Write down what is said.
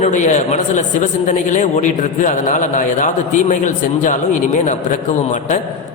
என்னுடைய மனசுல சிவசிந்தனைகளே ஓடிட்டு இருக்கு. அதனால நான் ஏதாவது தீமைகள் செஞ்சாலும் இனிமே நான் பிறக்கவும் மாட்டேன்.